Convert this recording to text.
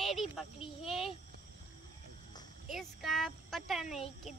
मेरी बकरी है, इसका पता नहीं।